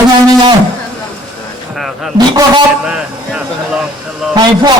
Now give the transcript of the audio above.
ไงนี่ไง ดีกว่าครับ ให้พวก